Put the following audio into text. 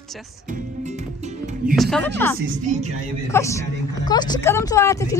Gideceğiz. Çıkalım mı? Koş. Koş çıkalım tuvalete.